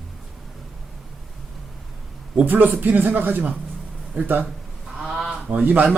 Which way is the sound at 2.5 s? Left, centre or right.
Right.